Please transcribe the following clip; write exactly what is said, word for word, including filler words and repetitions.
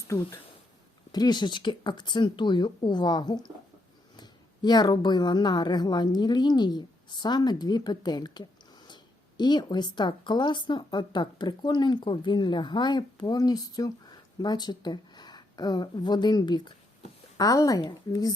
Тут трішечки акцентую увагу. Я робила на регланній лінії саме дві петельки. І ось так класно, отак прикольненько він лягає повністю, бачите, в один бік. Але